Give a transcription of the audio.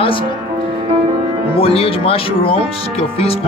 O molhinho de mushrooms que eu fiz com